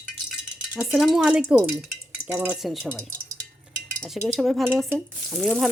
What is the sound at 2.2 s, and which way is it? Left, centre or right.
Speech, right.